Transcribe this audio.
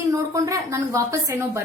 ನೋಡ್ಕೊಂಡ್ರೆ ನನ್ಗೆ ವಾಪಸ್ ಏನೋ.